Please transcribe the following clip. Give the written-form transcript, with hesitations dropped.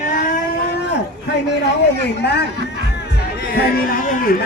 ใครมีน้ององค์หญิงบ้าง ใครมีน้ององค์หญิง